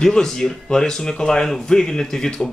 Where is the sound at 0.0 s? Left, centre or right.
Centre.